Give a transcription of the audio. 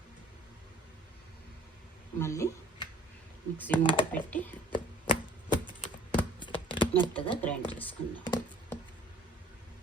మళ్ళీ మిక్సీ మూత పెట్టి మెత్తగా గ్రైండ్ చేసుకుందాం.